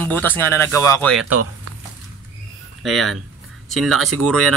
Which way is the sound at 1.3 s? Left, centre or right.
Right.